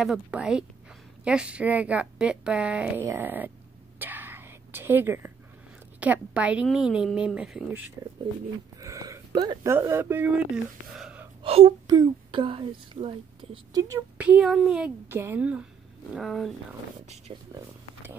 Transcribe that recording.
Have a bite. Yesterday I got bit by a tigger. He kept biting me and he made my fingers start bleeding. But not that big of a deal. Hope you guys like this. Did you pee on me again? No, it's just little.